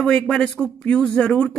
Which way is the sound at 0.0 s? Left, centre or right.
Centre.